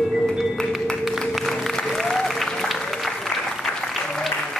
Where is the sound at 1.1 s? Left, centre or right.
Centre.